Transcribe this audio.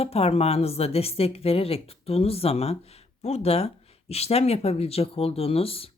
Parmağınızla destek vererek tuttuğunuz zaman burada işlem yapabilecek olduğunuz